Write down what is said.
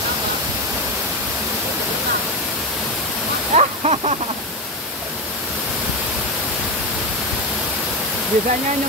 Biasanya.